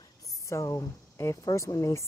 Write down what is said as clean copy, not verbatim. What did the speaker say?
So at first when they